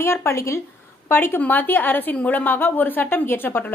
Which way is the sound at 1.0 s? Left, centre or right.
Left.